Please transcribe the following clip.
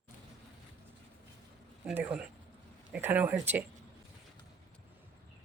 দেখুন এখানেও হয়েছে।